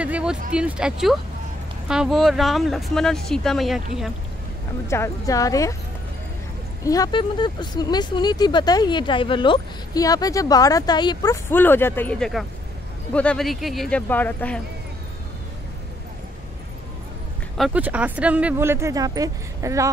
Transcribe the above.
वो तीन स्टैचू, हाँ वो राम, लक्ष्मण और सीता मैया की है। अब जा रहे हैं यहाँ पे। मतलब मैं सुनी थी, बताए ये ड्राइवर लोग कि यहाँ पे जब बाढ़ आता है ये पूरा फुल हो जाता है ये जगह, गोदावरी के ये जब बाढ़ आता है। और कुछ आश्रम भी बोले थे जहाँ पे राम।